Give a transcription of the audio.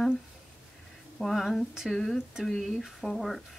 1, 2, 3, 4,